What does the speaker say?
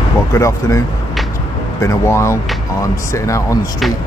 Well, good afternoon. It's been a while. I'm sitting out on the street.